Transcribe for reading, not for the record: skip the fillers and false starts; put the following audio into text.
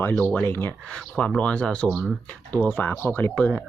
100 โลอะไรอย่างเงี้ยความร้อนสะสมตัวฝาครอบคาลิปเปอร์